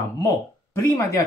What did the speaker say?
Mo, prima di